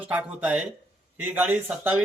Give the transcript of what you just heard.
Start होत आहे. ही गाडी 27.